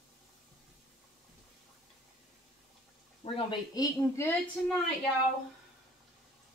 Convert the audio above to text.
We're going to be eating good tonight, y'all.